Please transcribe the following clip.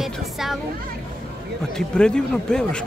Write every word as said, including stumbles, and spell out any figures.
Sveti Savu. Pa ti predivno pevaš.